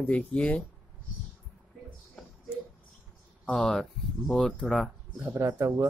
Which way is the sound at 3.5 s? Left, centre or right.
Centre.